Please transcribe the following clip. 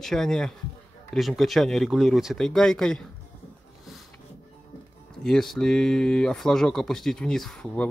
Качание. Режим качания регулируется этой гайкой. Если флажок опустить вниз во